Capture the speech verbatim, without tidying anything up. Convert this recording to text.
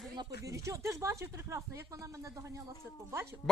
Був на подвір'ї. Що? Ти ж бачив прекрасно, як вона мене доганяла серпом. Бачив?